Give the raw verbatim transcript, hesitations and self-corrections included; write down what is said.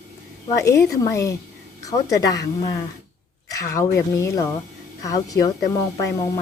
ว่าเอ๊ะทำไมเขาจะด่างมา ขาวแบบนี้เหรอ ขาวเขียวแต่มองไปมองมา